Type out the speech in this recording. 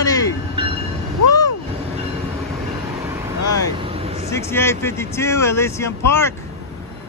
Woo! All right, 6852 Elysian Park.